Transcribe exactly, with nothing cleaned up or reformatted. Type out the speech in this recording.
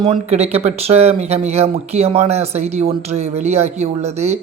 முன் கிடைக்கப்பெற்ற மிக மிக முக்கியமான செய்தி ஒன்று வெளியாகியுள்ளது.